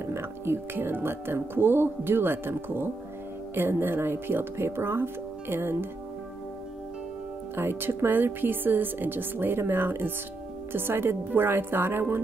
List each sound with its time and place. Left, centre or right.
0.0 s speech: right
7.5 s speech: right